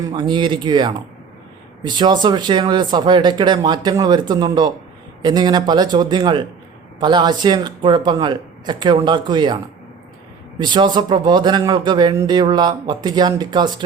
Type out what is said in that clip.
അംഗീകരിക്കുകയാണോ? വിശ്വാസ വിഷയങ്ങളിൽ സഭ ഇടയ്ക്കിടെ മാറ്റങ്ങൾ വരുത്തുന്നുണ്ടോ എന്നിങ്ങനെ പല ചോദ്യങ്ങൾ, പല ആശയക്കുഴപ്പങ്ങൾ ഒക്കെ ഉണ്ടാക്കുകയാണ്. വിശ്വാസ പ്രബോധനങ്ങൾക്ക് വേണ്ടിയുള്ള വത്തിക്കാൻ ഡിക്കാസ്റ്ററി.